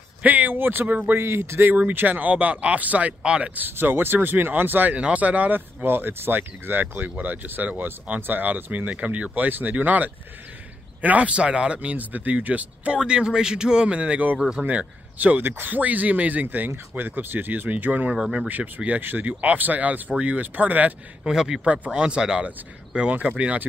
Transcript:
Hey, what's up everybody? Today we're gonna be chatting all about off-site audits. So what's the difference between on-site and off-site audit? Well, it's like exactly what I just said it was. On-site audits mean they come to your place and they do an audit. An off-site audit means that you just forward the information to them and then they go over it from there. So the crazy amazing thing with EclipseDOT is when you join one of our memberships, we actually do off-site audits for you as part of that, and we help you prep for on-site audits. We have one company not too